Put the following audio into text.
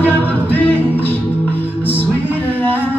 Got the bitch, sweet life.